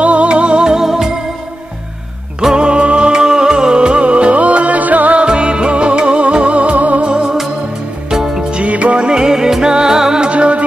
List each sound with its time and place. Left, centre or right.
0.0 s music: right
0.7 s music: centre
2.5 s music: right
3.1 s music: right
5.2 s music: right
7.1 s music: right
8.6 s music: right
9.1 s music: right
10.3 s music: right